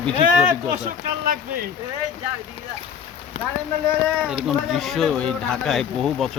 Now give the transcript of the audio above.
বিচিত্র অভিজ্ঞতা। এরকম দৃশ্য এই ঢাকায় বহু বছর।